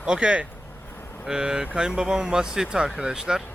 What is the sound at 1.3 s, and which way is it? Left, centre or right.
Speech, centre.